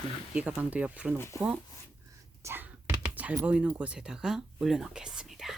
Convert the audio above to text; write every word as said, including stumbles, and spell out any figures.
네, 이 가방도 옆으로 놓고, 자, 잘 보이는 곳에다가 올려놓겠습니다.